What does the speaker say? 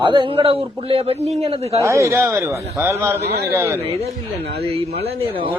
அது எங்கட ஊர் பிள்ளைய பற்றி நீங்க என்னது? இரவு வருவாங்க, பகல் வாரத்துக்கு இரவு வருவாங்க. இரவு இல்லைண்ணா, அது மழை நேரம்.